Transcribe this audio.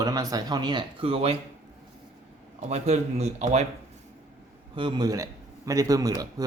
น้ำมันใส่เท่านี้แหละคือเอาไว้เพิ่มมือ เอาไว้ เพิ่มมือแหละ ไม่ได้เพิ่มมือหรอกเพิ่ม